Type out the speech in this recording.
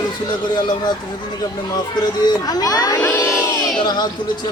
উসিলা করে আল্লাহ ওনার আত্মীয় স্বজনকে আপনি মাফ করে দিন। যারা হাত তুলেছে।